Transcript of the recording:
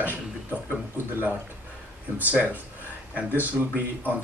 With Dr. Mukund Lath himself, and this will be on